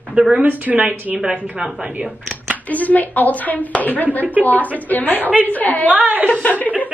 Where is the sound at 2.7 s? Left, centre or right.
Left.